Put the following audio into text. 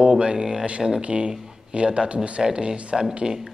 Achando que já está tudo certo. A gente sabe que